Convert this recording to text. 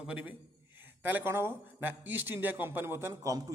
କରିବେ। ତାହେଲେ କ'ଣ ହେବ ନା East India company ବର୍ତ୍ତମାନ କମ୍ ଟୁ।